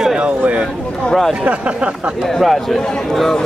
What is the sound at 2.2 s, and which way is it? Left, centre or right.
A man's voice, centre.